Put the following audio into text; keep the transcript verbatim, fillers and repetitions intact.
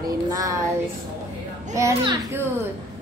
Very nice. Very good.